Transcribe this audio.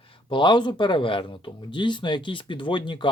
По Лагузу перевернутому. Дійсно, якісь підводні.